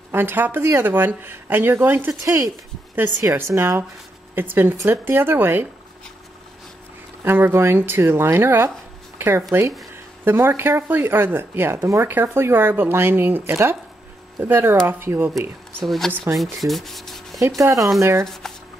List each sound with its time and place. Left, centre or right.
0.1 s speech: right
2.2 s speech: right
4.4 s speech: right
7.2 s speech: right
15.8 s speech: centre
16.3 s rub: centre
17.4 s speech: right
18.2 s speech: centre